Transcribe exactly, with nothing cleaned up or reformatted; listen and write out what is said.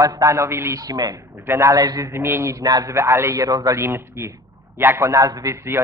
Postanowiliśmy, że należy zmienić nazwę Alei Jerozolimskich jako nazwy.